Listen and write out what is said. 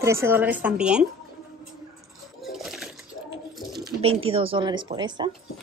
13 dólares también. 22 dólares por esta.